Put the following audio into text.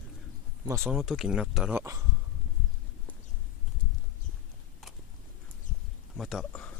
まあその時になったらまた。